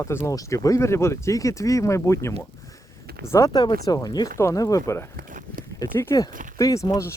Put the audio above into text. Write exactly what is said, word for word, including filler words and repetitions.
Знову ж таки, вибір буде тільки твій в майбутньому. За тебе цього ніхто не вибере. І тільки ти зможеш.